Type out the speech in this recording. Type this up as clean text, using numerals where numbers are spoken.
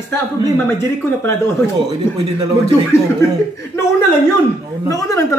Ang problema, may Jericho na pala doon. Oo, hindi pwede dalawa Jericho. Oo. Nauna lang yun. Nauna lang.